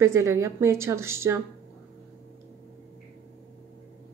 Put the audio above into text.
Bezeler yapmaya çalışacağım.